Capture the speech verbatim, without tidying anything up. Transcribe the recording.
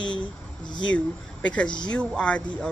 You, because you are the